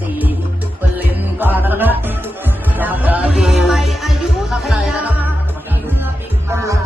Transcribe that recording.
เปิ้นเล่นก็ตลก จากลพบุรีไปอยุธยา ขี่เฮือปิกมา